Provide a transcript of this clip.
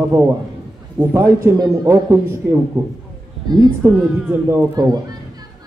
Bawoła. Ufajcie memu oku i szkiełku. Nic tu nie widzę dookoła.